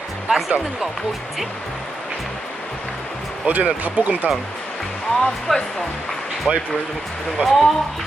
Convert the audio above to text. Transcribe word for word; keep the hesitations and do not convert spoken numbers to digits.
맛있는 거 뭐 있지? 어제는 닭볶음탕. 아, 누가 했어? 와이프 해준, 해줘가지고. 어.